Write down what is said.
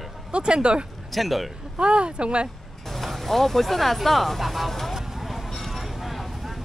또 챈돌. 챈돌. 아, 정말. 벌써 나왔어.